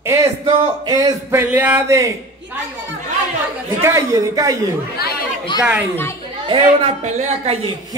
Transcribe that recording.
Esto es pelea de calle, de calle, de calle. Es una pelea callejera.